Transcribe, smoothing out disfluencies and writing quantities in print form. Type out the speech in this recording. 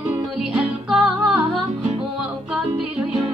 لألقاها وأقبل.